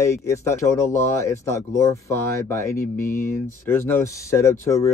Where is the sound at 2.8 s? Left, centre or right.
Left.